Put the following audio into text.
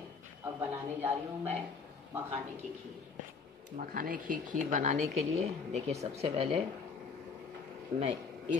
अब बनाने जा रही हूँ मैं मखाने की खीर। मखाने की खीर बनाने के लिए देखिए सबसे पहले मैं इस।